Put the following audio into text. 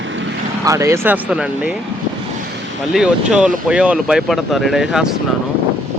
ఆడ వేసేస్తానండి, మళ్ళీ వచ్చేవాళ్ళు పోయేవాళ్ళు భయపడతారు. ఇక్కడ వేసేస్తున్నాను.